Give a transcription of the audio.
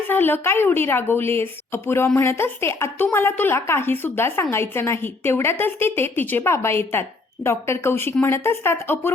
झालं, काय एवढी रागवलीस? अपूर्वा म्हणत असते, आत्तू, मला तुला काही सुद्धा सांगायचं नाही. तेवढ्यातच तिथे तिचे बाबा येतात. डॉक्टर कौशिक म्हणत असतात, अपूर्वा.